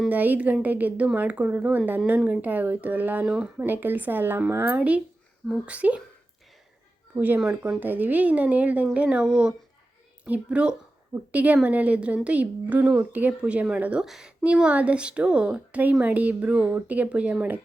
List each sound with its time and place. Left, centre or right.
0.1 s a woman's voice: right
3.2 s speech: centre
3.7 s a woman's voice: right
4.4 s speech: right
5.6 s a woman's voice: centre
7.1 s a woman's voice: right
14.0 s speech: centre